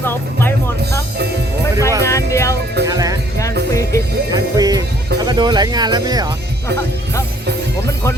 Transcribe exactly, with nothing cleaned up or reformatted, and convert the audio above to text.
เราไปหมดครับ ไม่ไปงานเดียว งานอะไรฮะ งานฟรี งานฟรีแล้วก็โดนหลายงานแล้วไม่ใช่เหรอ ครับ ผมเป็นคน